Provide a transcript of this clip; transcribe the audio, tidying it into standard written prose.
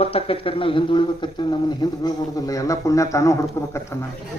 ಗೊತ್ತಾಕತ್ತೀರಿ, ನಾವು ಹಿಂದೆ ಉಳಿಬೇಕತ್ತೀವಿ, ನಮ್ಮನ್ನ ಹಿಂದೆ ಬೀಳ್ಬಿಡುದಿಲ್ಲ, ಎಲ್ಲ ಪುಣ್ಯ ತಾನೂ ಹೊಡ್ಕೋಬೇಕತ್ತ ನಾವು.